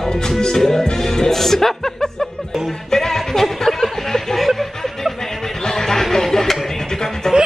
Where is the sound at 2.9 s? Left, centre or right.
Centre.